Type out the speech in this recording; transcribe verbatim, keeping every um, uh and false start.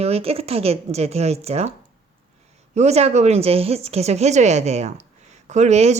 여기 깨끗하게 이제 되어 있죠. 요 작업을 이제 해, 계속 해줘야 돼요. 그걸 왜 해주